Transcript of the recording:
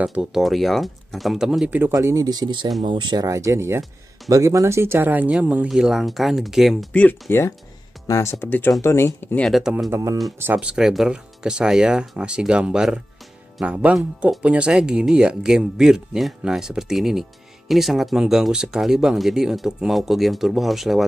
Tutorial. Nah teman-teman, di video kali ini di sini saya mau share aja nih ya, bagaimana sih caranya menghilangkan game beard ya. Nah seperti contoh nih, ini ada teman-teman subscriber ke saya ngasih gambar. Nah bang, kok punya saya gini ya game beard ya. Nah seperti ini nih, ini sangat mengganggu sekali bang. Jadi untuk mau ke game turbo harus lewat